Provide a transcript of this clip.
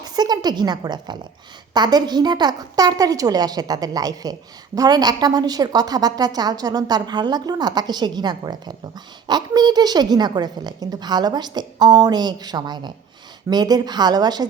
সেকেন্ডে ঘৃণা করে ফেলে। তাদের ঘৃণাটা খুব তাড়াতাড়ি চলে আসে তাদের লাইফে। ধরেন একটা মানুষের কথাবার্তা, চালচলন তার ভালো লাগলো না, তাকে সে ঘৃণা করে ফেললো, এক মিনিটে সে ঘৃণা করে ফেলে। কিন্তু ভালোবাসতে অনেক সময় নেয়। মেয়েদের ভালোবাসা।